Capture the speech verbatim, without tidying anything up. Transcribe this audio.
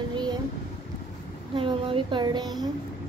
रही है, मेरी मम्मा भी पढ़ रहे हैं।